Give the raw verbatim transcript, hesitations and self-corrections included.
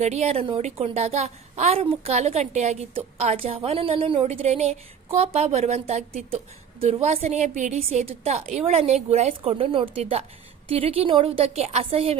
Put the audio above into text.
ಗಡಿಯಾರ ನೋಡಿಕೊಂಡಾಗ ಆರು ಮುಕ್ಕಾಲು ಗಂಟೆಯಾಗಿತ್ತು. ಆ ಜವಾನನನ್ನು ನೋಡಿದ್ರೇನೆ ಕೋಪ ಬರುವಂತಾಗ್ತಿತ್ತು. ದುರ್ವಾಸನೆಯ ಬೀಡಿ ಸೇದುತ್ತಾ ಇವಳನ್ನೇ ಗುರಾಯಿಸಿಕೊಂಡು ನೋಡ್ತಿದ್ದ. ತಿರುಗಿ ನೋಡುವುದಕ್ಕೆ ಅಸಹ್ಯ.